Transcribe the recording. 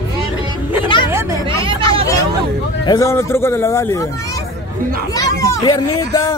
Esos son los trucos de la Dali. Piernita.